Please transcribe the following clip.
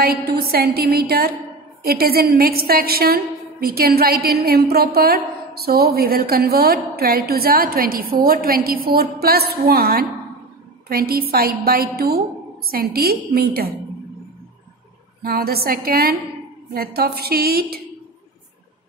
By 2 centimeter. It is in mixed fraction. We can write in improper. So we will convert 12 to the 24, 24 plus 1, 25 by 2 centimeter. Now the second breadth of sheet.